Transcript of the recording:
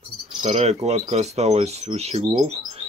Вторая кладка осталась у щеглов.